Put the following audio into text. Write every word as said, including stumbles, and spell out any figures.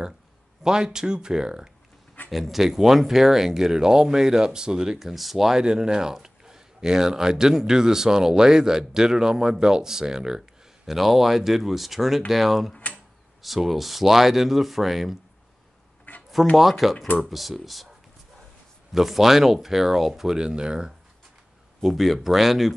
Buy two pair and take one pair and get it all made up so that it can slide in and out. And I didn't do this on a lathe, I did it on my belt sander. And all I did was turn it down so it'll slide into the frame for mock-up purposes. The final pair I'll put in there will be a brand new